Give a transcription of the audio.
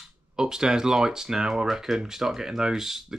Upstairs lights now, I reckon. Start getting those, the